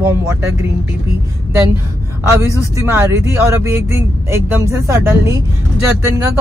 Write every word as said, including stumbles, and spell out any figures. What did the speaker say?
Warm water, green tea P, then अभी सुस्ती मार रही थी। और अभी एक दिन एकदम से सडनली जतिन का।